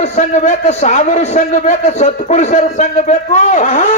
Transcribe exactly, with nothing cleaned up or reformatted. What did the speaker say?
ಸಂಘ ಬೇಕು, ಸಾಧುರ ಸಂಘ ಬೇಕು, ಸತ್ಪುರುಷರ ಸಂಘ ಬೇಕು.